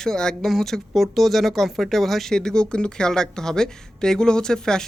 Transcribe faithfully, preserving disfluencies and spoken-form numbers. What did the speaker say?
একদম হচ্ছে পরতেও যেন কমফোর্টেবল হয় সেদিকেও কিন্তু খেয়াল রাখতে হবে। তো এগুলো হচ্ছে ফ্যাশন।